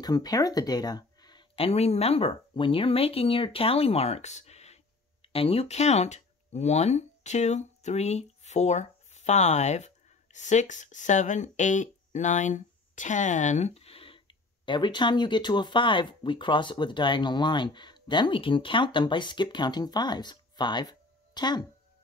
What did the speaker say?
Compare the data. And remember, when you're making your tally marks and you count 1, 2, 3, 4, 5, 6, 7, 8, 9, 10. Every time you get to a 5, we cross it with a diagonal line. Then we can count them by skip counting fives. 5, 10.